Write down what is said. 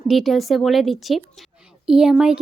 ডিটেলসে বলে দিচ্ছি। ইএমআই।